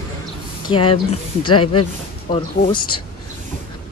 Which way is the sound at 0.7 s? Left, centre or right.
Centre.